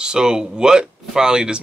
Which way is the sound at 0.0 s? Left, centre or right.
Right.